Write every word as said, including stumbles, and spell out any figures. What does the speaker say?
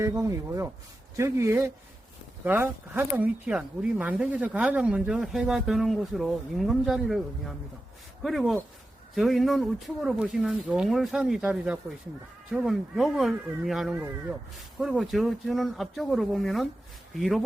봉이고요. 저기에가 가장 위치한 우리 만덕에서 가장 먼저 해가 드는 곳으로 임금자리를 의미합니다. 그리고 저 있는 우측으로 보시면 용을산이 자리 잡고 있습니다. 저건 용을 의미하는 거고요. 그리고 저주는 앞쪽으로 보면은 비로.